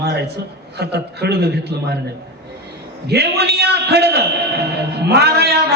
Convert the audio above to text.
मारायचं. हातात खडग घेतलं मारण्यात, घेऊन या खडग माराया.